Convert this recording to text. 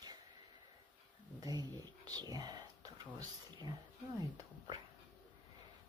Деякі дорослі. Ну і добре.